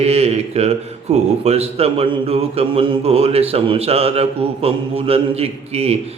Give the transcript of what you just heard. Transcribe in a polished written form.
కూపస్థమండూకమున్బోలె సంసార కూపంబునంజిక్కి.